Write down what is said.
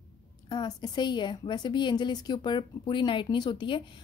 सही है। वैसे भी एंजल इसके ऊपर पूरी नाइट नहीं सोती है।